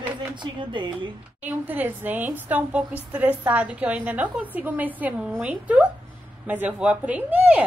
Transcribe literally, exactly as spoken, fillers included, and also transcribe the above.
Presentinho dele. Tem um presente, estou um pouco estressado que eu ainda não consigo mexer muito, mas eu vou aprender.